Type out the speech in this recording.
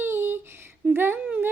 Ganga.